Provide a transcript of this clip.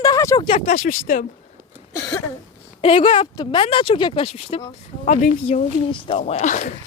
Daha çok yaklaşmıştım. Ego yaptım. Ben daha çok yaklaşmıştım. Abi benimki yavaş geçti ama ya.